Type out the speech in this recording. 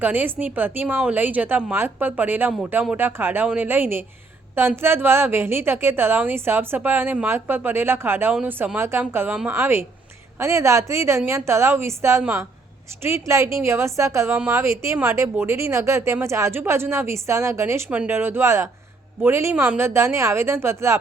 ગણેશની પ્રતિમાઓ લઈ જતા માર્ગ પર પડેલા મોટા મોટા ખાડાઓને લઈને તંત્ર દ્વારા વહેલી તકે તળાવની સાફ સફાઈ અને માર્ગ પર પડેલા ખાડાઓનું સમારકામ કરવામાં આવે અને રાત્રિ દરમિયાન તળાવ વિસ્તારમાં સ્ટ્રીટ લાઇટની વ્યવસ્થા કરવામાં આવે તે માટે બોડેલી નગર તેમજ આજુબાજુના વિસ્તારના ગણેશ મંડળો દ્વારા બોડેલી મામલતદારને આવેદનપત્ર.